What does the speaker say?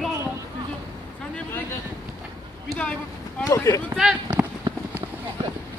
Sen de bir daha. Çok iyi. Sen.